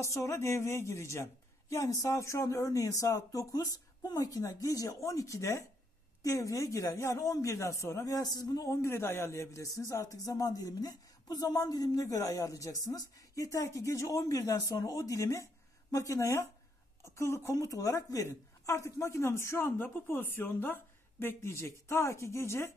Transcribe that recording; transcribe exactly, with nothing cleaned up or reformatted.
Sonra devreye gireceğim. Yani saat şu anda örneğin saat dokuz. Bu makine gece on ikide devreye girer. Yani on birden sonra veya siz bunu on bire de ayarlayabilirsiniz. Artık zaman dilimini bu zaman dilimine göre ayarlayacaksınız. Yeter ki gece on birden sonra o dilimi makineye akıllı komut olarak verin. Artık makinamız şu anda bu pozisyonda bekleyecek. Ta ki gece